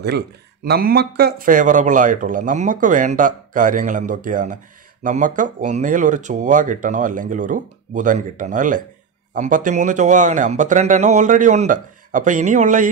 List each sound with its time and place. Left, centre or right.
0.7 s speech: right